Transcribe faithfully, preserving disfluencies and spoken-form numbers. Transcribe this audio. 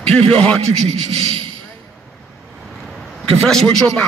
Give your heart to Jesus. Confess with your mouth.